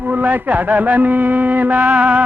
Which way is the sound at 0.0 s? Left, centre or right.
Right.